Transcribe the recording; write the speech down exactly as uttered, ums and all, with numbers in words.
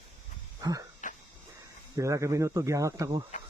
Ha? Pila ka minuto, gihangak na ko.